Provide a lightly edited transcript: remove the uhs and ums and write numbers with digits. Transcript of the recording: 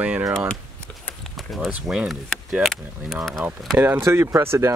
Lander on. Well, this wind is definitely not helping. And until you press it down.